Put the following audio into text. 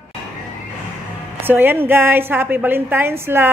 So ayan guys, happy Valentine's.